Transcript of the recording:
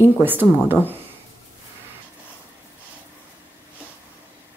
In questo modo.